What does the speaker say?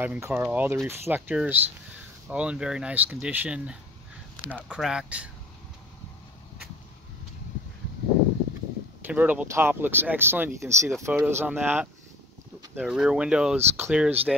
Driving car, all the reflectors, all in very nice condition, not cracked. Convertible top looks excellent. You can see the photos on that. The rear window is clear as day.